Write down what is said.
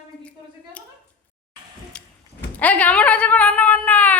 এই কেমন হয়েছে গো রান্না বান্না?